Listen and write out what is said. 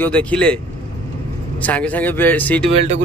ଦେଖିଲେ ସାଙ୍ଗେ ସାଙ୍ଗେ ସିଟ୍ ବେଲ୍ଟକୁ।